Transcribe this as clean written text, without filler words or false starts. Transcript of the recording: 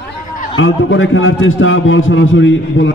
আলতো করে খেলার চেষ্টা, বল সরাসরি।